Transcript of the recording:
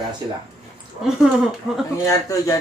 Kaya sila. Nangyayari to dyan.